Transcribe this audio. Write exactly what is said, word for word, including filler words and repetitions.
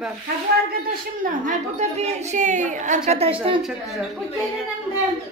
Ha bu arkadaşımdan. Ha bu da bir şey arkadaştan. Çok güzel. Bu gelinimden.